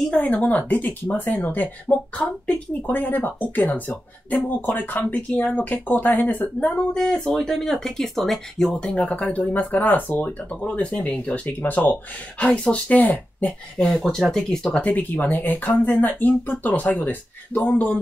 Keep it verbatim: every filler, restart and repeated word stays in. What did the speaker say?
以外のものは出てきませんので、もう完璧にこれやれば OK なんですよ。でもこれ完璧にやるの結構大変です。なので、そういった意味ではテキストね、要点が書かれておりますから、そういったところですね、勉強していきましょう。はい、そして、ね、えー、こちらテキストか手引きはね、えー、完全なインプットの作業です。どんどん。